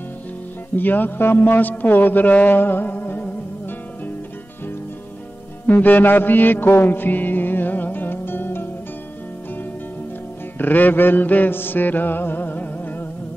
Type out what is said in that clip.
Ya jamás podrá de nadie confiar, rebelde será.